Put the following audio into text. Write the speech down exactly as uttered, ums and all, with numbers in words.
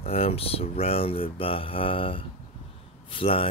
I am surrounded by high flying.